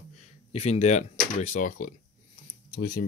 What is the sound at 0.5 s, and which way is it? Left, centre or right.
Speech, left.